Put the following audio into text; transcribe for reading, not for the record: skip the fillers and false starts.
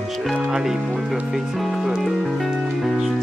是哈利波特飞行课的。